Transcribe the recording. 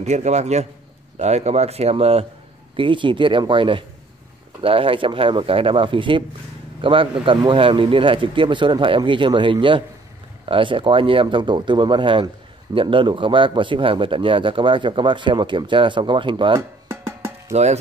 Thiết các bác nhé. Đấy, các bác xem kỹ chi tiết em quay này. Giá 220 một cái đã bao phí ship. Các bác cần mua hàng thì liên hệ trực tiếp với số điện thoại em ghi trên màn hình nhé. Đấy, sẽ có anh em trong tổ tư vấn bán hàng nhận đơn của các bác và ship hàng về tận nhà cho các bác xem và kiểm tra xong các bác thanh toán. Rồi em.